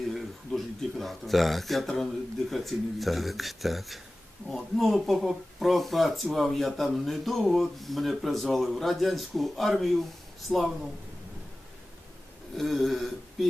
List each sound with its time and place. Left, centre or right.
0.0 s speech: centre
12.5 s speech: centre